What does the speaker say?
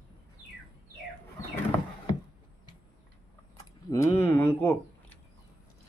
Mangso.